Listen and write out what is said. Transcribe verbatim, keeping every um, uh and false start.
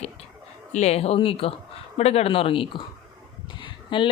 അല്ലേ? ഒങ്ങിക്കോ, ഇവിടെ കിടന്നുറങ്ങിക്കോ. നല്ല.